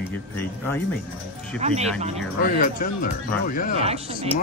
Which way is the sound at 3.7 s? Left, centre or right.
Centre.